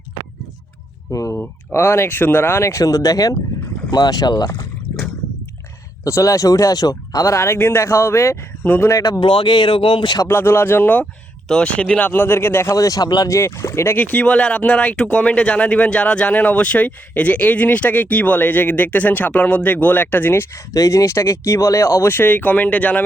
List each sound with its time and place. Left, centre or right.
1.1 s speech: left
2.0 s speech: left
3.9 s speech: left
6.1 s speech: left
9.2 s speech: left
10.2 s speech: left
11.0 s speech: centre; by 12.7 s left
12.7 s speech: left
13.3 s speech: left
13.9 s speech: centre
20.7 s speech: left; by 23.0 s centre